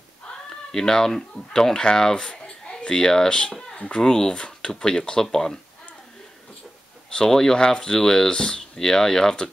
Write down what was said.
You now don't have the groove to put your clip on. So what you'll have to do is, you have to